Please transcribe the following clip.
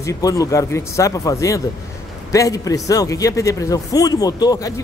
E põe no lugar, o cliente sai pra fazenda, perde pressão, o que é perder pressão? Funde o motor, cara,